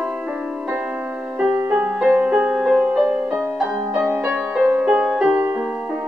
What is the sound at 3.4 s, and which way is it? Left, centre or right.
Music, right.